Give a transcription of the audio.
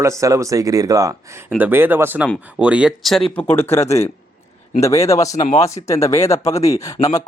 செலவு செய்கிறீர்களா? இந்த வேத வசனம் ஒரு எச்சரிப்பு கொடுக்கிறது. இந்த வேத வசனம் வாசித்த இந்த வேத பகுதி நமக்கு.